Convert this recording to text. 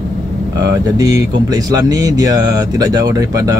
Jadi kompleks Islam ni dia tidak jauh daripada